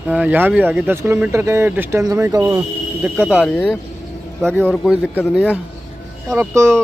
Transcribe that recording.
यहाँ भी आ गई। 10 किलोमीटर के डिस्टेंस में ही दिक्कत आ रही है, बाकी और कोई दिक्कत नहीं है। और अब तो।